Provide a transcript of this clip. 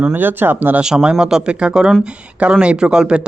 জানানো যাচ্ছে, আপনারা সময় মতো অপেক্ষা করুন, কারণ এই প্রকল্পের।